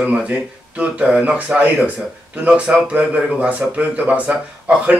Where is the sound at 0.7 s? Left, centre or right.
Centre.